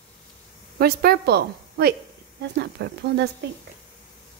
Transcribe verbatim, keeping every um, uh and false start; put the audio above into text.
Where's purple? Wait, that's not purple. That's pink.